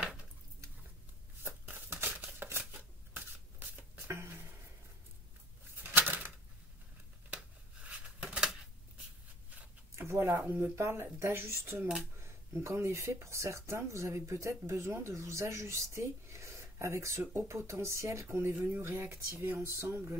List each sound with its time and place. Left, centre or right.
1.7 s crumpling: right
2.8 s shuffling cards: right
5.9 s a sound: right
7.2 s a sound: centre
9.9 s speech: right
10.8 s speech: right